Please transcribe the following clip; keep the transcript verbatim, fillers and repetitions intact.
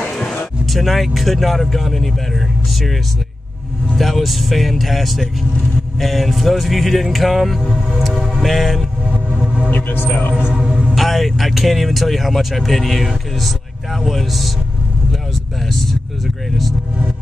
Tonight could not have gone any better. Seriously. That was fantastic. And for those of you who didn't come, man, you missed out. I, I can't even tell you how much I pity you, because like that was that was the best. It was the greatest.